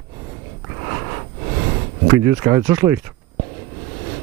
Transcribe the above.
Finde ich jetzt gar nicht so schlecht.